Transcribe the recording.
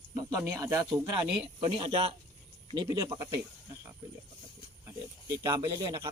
ต้นนี้อาจจะสูงขนาดนี้ต้นนี้อาจจะ นี่เป็นเรื่องปกตินะครับเป็นเรื่องปกติเดี๋ยวติดตามไปเรื่อยๆนะครับ